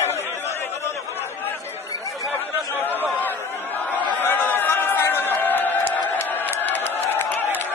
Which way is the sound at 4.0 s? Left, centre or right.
Left.